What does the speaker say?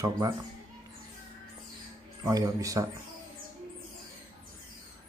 Coba. Oh ya, bisa.